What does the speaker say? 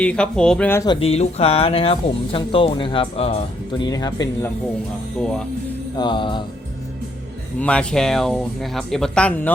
ดีครับผมนะครับสวัสดีลูกค้านะครับผมช่างโต้งนะครับตัวนี้นะครับเป็นลำโพงตัว Marshall นะครับ Ableton เนาะ